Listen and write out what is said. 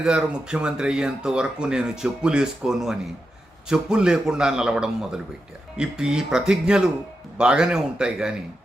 గారు ముఖ్యమంత్రి అయ్యేంత వరకు నేను చెప్పులు వేసుకోను అని చెప్పులు లేకుండా నలవడం మొదలుపెట్టారు. ఈ ప్రతిజ్ఞలు బాగానే ఉంటాయి, కానీ